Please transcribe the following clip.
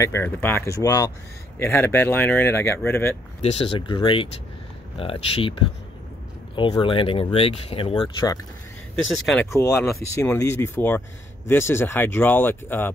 Nightmare at the back as well. It had a bed liner in it. I got rid of it. This is a great cheap overlanding rig and work truck. This is kind of cool. I don't know if you've seen one of these before. This is a hydraulic